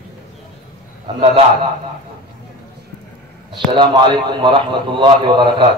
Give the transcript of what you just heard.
أما بعد. السلام عليكم ورحمة الله وبركاته.